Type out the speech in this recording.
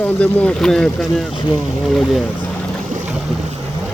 Он де мокне, конечно, молодець.